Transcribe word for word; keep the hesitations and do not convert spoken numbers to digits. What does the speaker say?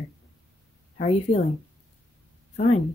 How are you feeling? Fine.